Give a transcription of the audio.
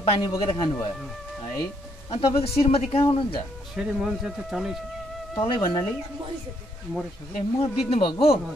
पानी बोकेर खानुभयो है। अनि तपाईँको श्रीमती कहाँ हुनुहुन्छ? श्रीमती त तलै छ। तलै भन्नाले? मरिसक्यो। ए, म बित्नु भएको?